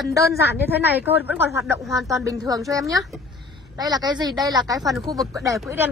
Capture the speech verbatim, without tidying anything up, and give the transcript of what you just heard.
Đơn giản như thế này thôi vẫn còn hoạt động hoàn toàn bình thường cho em nhé. Đây là cái gì? Đây là cái phần khu vực để quỹ đèn.